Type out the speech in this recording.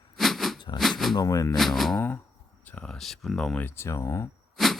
자, 10분 너무했네요. 자, 10분 너무했죠.